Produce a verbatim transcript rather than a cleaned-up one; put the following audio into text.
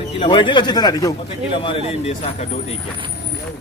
Wai kika ce tana da kyau? Wataƙila ma dalilin da ya sa ka doɗe kenan.